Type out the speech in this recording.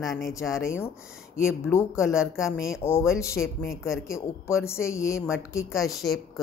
बनाने जा रही हूँ। ये ब्लू कलर का मैं ओवल शेप में करके ऊपर से ये मटकी का शेप।